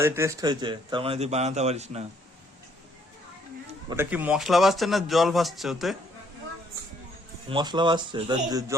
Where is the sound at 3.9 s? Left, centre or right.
Centre.